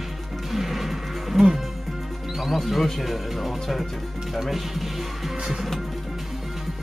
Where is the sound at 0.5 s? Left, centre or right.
Centre.